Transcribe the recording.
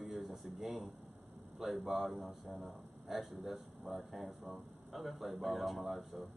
Years in Seguin, played ball, you know what I'm saying? Actually, that's where I came from. Okay. Played ball all my life, so.